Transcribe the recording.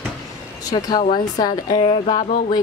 Check out one side air bubble. We